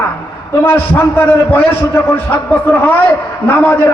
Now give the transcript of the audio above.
তোমার সন্তানের বয়স যখন 7 বছর হয়, নামাজের।